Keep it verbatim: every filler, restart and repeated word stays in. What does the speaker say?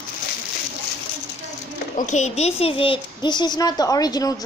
Okay, this is it. This is not the original.